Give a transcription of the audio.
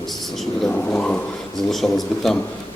Що така, воно залишалось би там.